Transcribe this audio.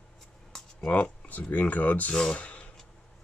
Well, it's a green code, so.